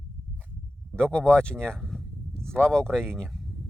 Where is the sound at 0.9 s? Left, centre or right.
Left.